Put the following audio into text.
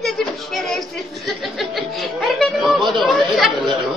Dedim şerefsiz. Ermeni Baba da oraya.